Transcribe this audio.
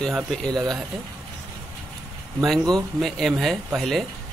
तो यहाँ पे ए लगा है। मैंगो में एम है पहले।